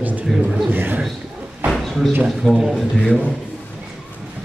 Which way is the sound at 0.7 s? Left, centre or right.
Right.